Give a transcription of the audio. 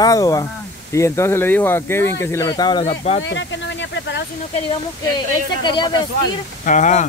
Va. Y entonces le dijo a Kevin que si le prestaba los zapatos. No era que no venía preparado, sino que digamos que él se quería vestir. Ajá.